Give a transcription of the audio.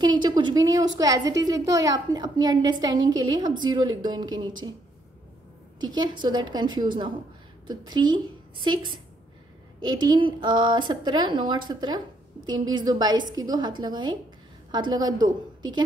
के नीचे कुछ भी नहीं है, उसको as it is लिख दो, या अपनी अंडरस्टैंडिंग के लिए आप 0 लिख दो इनके नीचे, ठीक है, so that confuse ना हो। तो 3 6 18 17 9 8 17 3 20 2 22 की 2 हाथ लगा 1 हाथ लगा 2, ठीक है।